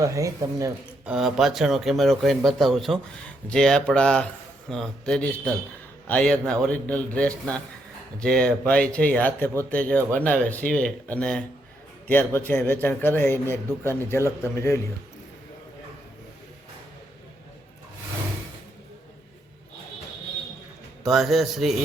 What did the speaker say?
અહીં તમને પાછળનો કેમેરો કરીને બતાવું છું, જે આપણા ટ્રેડિશનલ આયરના ઓરિજિનલ ડ્રેસના જે ભાઈ છે એ હાથે પોતે જ બનાવે, સીવે અને ત્યાર પછી અહીં વેચાણ કરે. એની એક દુકાનની ઝલક તમે જોઈ લ્યો. તો આ છે શ્રી.